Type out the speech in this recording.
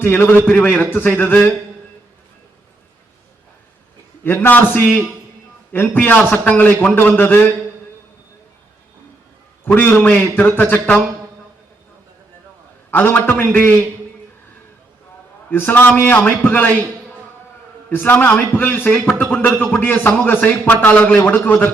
70 பிரிவை ரத்து செய்தது, NRC NPR சட்டங்களை கொண்டு வந்தது, குடியுரிமை திருத்த சட்டம். அது மட்டுமின்றி இஸ்லாமிய அமைப்புகளில் செயல்பட்டுக் கொண்டிருக்கக்கூடிய சமூக செயற்பாட்டாளர்களை ஒடுக்குவதற்கு.